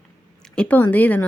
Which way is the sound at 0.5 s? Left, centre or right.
Left.